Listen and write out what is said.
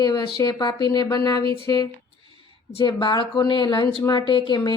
Shape આપીને બનાવી છે, જે બાળકોને લંચ માટે કે.